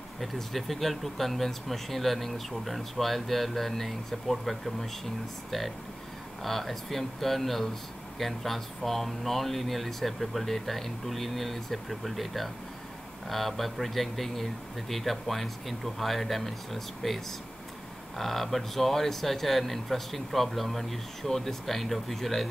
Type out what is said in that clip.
It is difficult to convince machine learning students while they are learning support vector machines that SVM kernels can transform non-linearly separable data into linearly separable data by projecting the data points into higher dimensional space. But XOR is such an interesting problem when you show this kind of visualization.